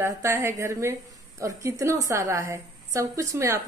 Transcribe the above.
रहता है घर में और कितना सारा है, सब कुछ मैं आप।